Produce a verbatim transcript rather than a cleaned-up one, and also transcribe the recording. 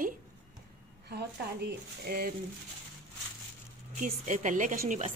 هحط عليه كيس تلاجة عشان يبقى.